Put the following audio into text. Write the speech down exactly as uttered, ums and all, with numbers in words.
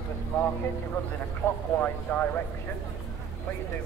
Market. It runs in a clockwise direction. Please do.